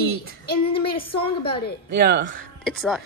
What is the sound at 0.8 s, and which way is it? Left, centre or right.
Speech, centre.